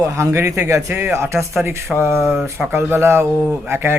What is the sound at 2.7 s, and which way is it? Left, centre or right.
Speech, right.